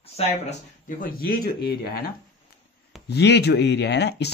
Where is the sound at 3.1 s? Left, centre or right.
Left.